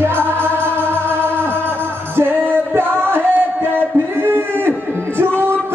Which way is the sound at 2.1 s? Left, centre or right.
Right.